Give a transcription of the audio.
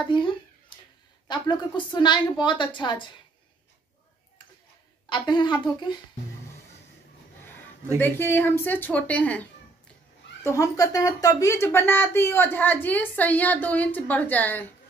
दिए हैं। तो आप लोग को कुछ सुनाएंगे बहुत अच्छा। आज आते हैं हाथ धो के। तो देखिए ये हमसे छोटे हैं, तो हम कहते हैं तबीज बना दी ओझा जी, सैया 2 इंच बढ़ जाए।